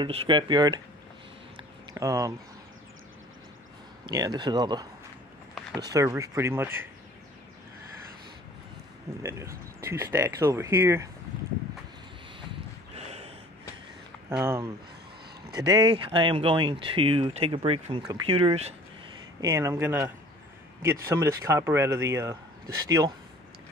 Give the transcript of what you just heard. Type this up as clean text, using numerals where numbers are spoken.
The scrapyard. Yeah, this is all the servers pretty much. And then there's two stacks over here. Today I am going to take a break from computers, and I'm gonna get some of this copper out of the steel.